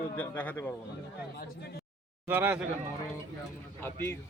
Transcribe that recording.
দেখাতে পারবো না। দাঁড়ায় আছে কেন? হাতি।